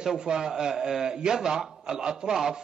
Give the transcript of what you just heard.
سوف يضع الأطراف.